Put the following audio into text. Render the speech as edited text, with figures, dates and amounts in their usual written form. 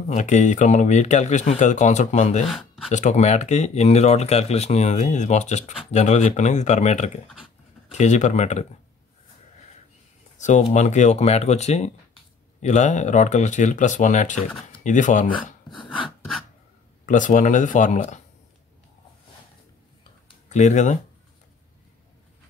Okay, ఇక్కడ మనం wait calculation కాదు కాన్సెప్ట్ మనది, జస్ట్ ఒక మ్యాట్కి ఎన్ని రాడ్లు క్యాలిక్యులేషన్ అనేది. ఇది మోస్ట్ జస్ట్ జనరల్గా చెప్పాను. ఇది పర్ మీటర్కి, KG per metre ఇది. సో మనకి ఒక మ్యాట్కి వచ్చి ఇలా రాడ్ క్యాలిక్యులేట్ చేయాలి, +1 యాడ్ చేయాలి. ఇది ఫార్ములా, +1 అనేది ఫార్ములా. క్లియర్ కదా?